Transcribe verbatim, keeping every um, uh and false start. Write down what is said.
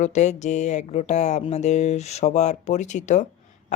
যে অ্যাগ্রোটা আপনাদের সবার পরিচিত।